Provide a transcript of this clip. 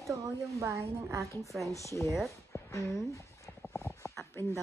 Ito yung bahay ng aking friendship. Up and down.